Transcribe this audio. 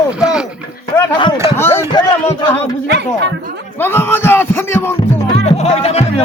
এ ঠাকুর, এটা মন্ত্র, হ্যাঁ, বুঝি না তো। বাবা, মন্ত্র, আসামিয়া মন্ত্র। এটা মানে।